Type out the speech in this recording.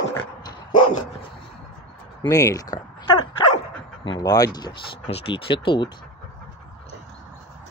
Нелька. Молодец. Ждите тут.